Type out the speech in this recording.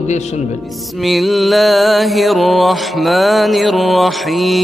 দিয়ে শুনবেন। বিসমিল্লাহির রহমানির রহিম।